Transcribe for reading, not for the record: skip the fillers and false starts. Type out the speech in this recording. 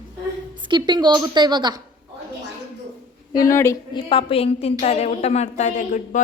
Skipping ಹೋಗುತ್ತೆ ಇವಾಗ. ಇಲ್ಲಿ ನೋಡಿ, ಈ ಪಾಪು ಹೆಂಗ್ ತಿಂತಾ ಇದೆ, ಊಟ ಮಾಡ್ತಾ ಇದೆ. ಗುಡ್ ಬಾಯ್.